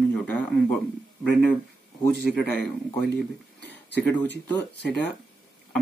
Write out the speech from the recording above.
ଯୋଉଟା ଆମ ବ୍ରେନରେ ହେଉଛି ସିକ୍ରେଟ୍, କହିଲି ଏବେ ସିକ୍ରେଟ୍ ହେଉଛି, ତ ସେଇଟା।